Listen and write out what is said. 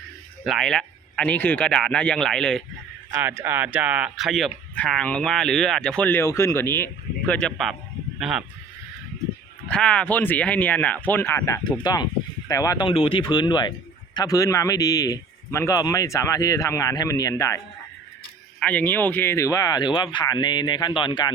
ไหลแล้วอันนี้คือกระดาษนะยังไหลเลย อาจจะขยับห่างออกมา หรืออาจจะพ่นเร็วขึ้นกว่านี้ เพื่อจะปรับนะครับ ถ้าพ่นสีให้เนียนอ่ะพ่นอัดอ่ะถูกต้อง แต่ว่าต้องดูที่พื้นด้วย ถ้าพื้นมาไม่ดี มันก็ไม่สามารถที่จะทำงานให้มันเนียนได้ อ่ะอย่างนี้โอเค ถือว่าผ่านในขั้นตอนการ